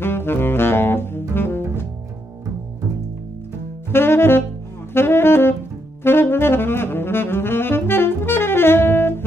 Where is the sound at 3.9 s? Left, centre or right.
Left.